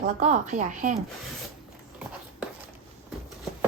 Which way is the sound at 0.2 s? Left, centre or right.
Centre.